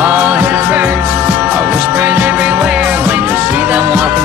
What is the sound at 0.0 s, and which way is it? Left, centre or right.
Music, right.